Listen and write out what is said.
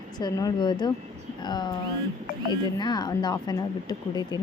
So ನೋಡ್ಬೋದು, ಇದನ್ನು ಒಂದು half an hour ಬಿಟ್ಟು ಕುಡಿತೀನಿ.